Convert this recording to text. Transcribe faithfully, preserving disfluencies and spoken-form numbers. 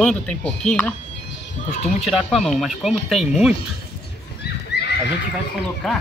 Quando tem pouquinho, né? Eu costumo tirar com a mão, mas como tem muito, a gente vai colocar.